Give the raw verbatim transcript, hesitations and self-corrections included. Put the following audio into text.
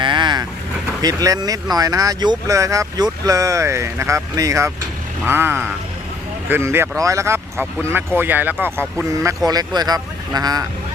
ผิดเลนนิดหน่อยนะฮะยุบเลยครับ ยุดเลยนะครับ นี่ครับมา ขึ้นเรียบร้อยแล้วครับ ขอบคุณแมคโครใหญ่แล้วก็ขอบคุณแมคโครเล็กด้วยครับนะฮะ